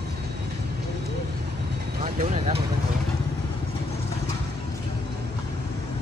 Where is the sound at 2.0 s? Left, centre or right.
Centre.